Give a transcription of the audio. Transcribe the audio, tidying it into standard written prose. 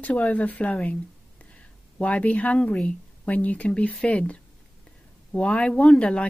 To overflowing. Why be hungry when you can be fed? Why wander like